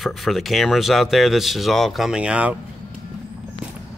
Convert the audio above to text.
For the cameras out there, this is all coming out.